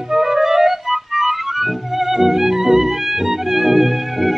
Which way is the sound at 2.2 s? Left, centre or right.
Centre.